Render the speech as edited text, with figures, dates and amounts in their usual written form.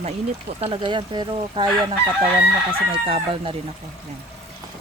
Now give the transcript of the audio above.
Mainit po talaga yan, pero kaya ng katawan mo kasi may kabal na rin ako. Yan.